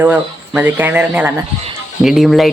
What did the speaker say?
म्हणजे कॅमेरा नेला ना, म्हणजे डीम लाईट.